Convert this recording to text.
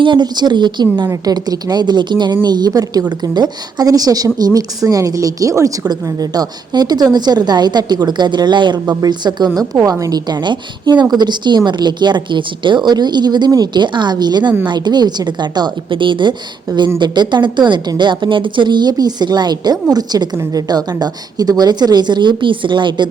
ഞാനൊരു ചെറിയ കിണ്ണാണ് കേട്ടോ എടുത്തിരിക്കുന്നത്. ഇതിലേക്ക് ഞാൻ നെയ്യ് പുരട്ടി കൊടുക്കുന്നുണ്ട്. അതിനുശേഷം ഈ മിക്സ് ഞാൻ ഇതിലേക്ക് ഒഴിച്ചു കൊടുക്കുന്നുണ്ട് കേട്ടോ. എന്നിട്ട് ഇതൊന്ന് ചെറുതായി തട്ടി കൊടുക്കുക. അതിലുള്ള എയർ ബബിൾസൊക്കെ ഒന്ന് പോകാൻ വേണ്ടിയിട്ടാണ്. ഇനി നമുക്കിതൊരു സ്റ്റീമറിലേക്ക് ഇറക്കി വെച്ചിട്ട് ഒരു 20 മിനിറ്റ് ആവിയിൽ നന്നായിട്ട് വേവിച്ചെടുക്കാം കേട്ടോ. ഇപ്പോൾ ഇത് വെന്തിട്ട് തണുത്ത് വന്നിട്ടുണ്ട്. അപ്പം ഞാനിത് ചെറിയ പീസുകളായിട്ട് മുറിച്ചെടുക്കുന്നുണ്ട് കേട്ടോ. കണ്ടോ, ഇതുപോലെ ചെറിയ ചെറിയ പീസുകളായിട്ട്.